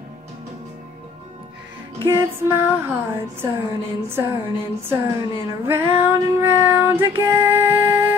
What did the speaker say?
Gets my heart turning, turning, turning around and round again.